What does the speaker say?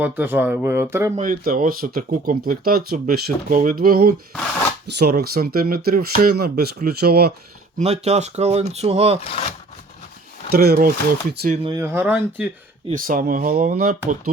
Платежа ви отримаєте ось таку комплектацію: безщітковий двигун, 40 см шина, безключова натяжка ланцюга, 3 роки офіційної гарантії і, саме головне, потужність.